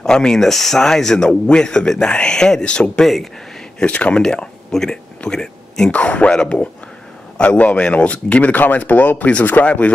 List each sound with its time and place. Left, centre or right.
0.0 s speech: centre
5.9 s speech: left